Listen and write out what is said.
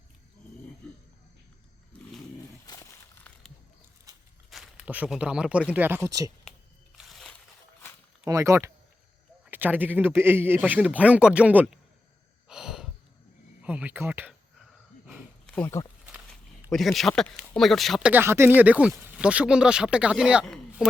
দর্শক বন্ধুরা, আমার উপরে কিন্তু অ্যাটাক হচ্ছে। ও মাই গড, চারিদিকে কিন্তু এই পাশে কিন্তু ভয়ঙ্কর জঙ্গল। Oh my god, oh my god, ওই দেখেন সাপটা। ও মাই গড, সাপটাকে হাতে নিয়ে দেখুন দর্শক বন্ধুরা, সাপটাকে হাতে নিয়ে। ও।